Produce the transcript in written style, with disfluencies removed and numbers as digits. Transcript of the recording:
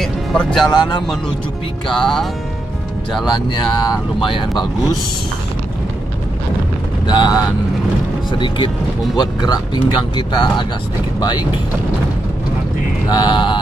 Perjalanan menuju Pika, jalannya lumayan bagus dan sedikit membuat gerak pinggang kita agak sedikit baik. Dan